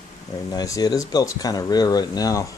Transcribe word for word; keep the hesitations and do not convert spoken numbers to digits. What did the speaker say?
Very nice. Yeah, this belt's kind of rare right now.